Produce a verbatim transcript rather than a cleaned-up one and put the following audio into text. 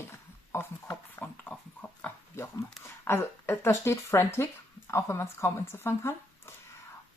Auf dem Kopf und auf dem Kopf, ach, wie auch immer. Also äh, da steht Frantic, auch wenn man es kaum entziffern kann.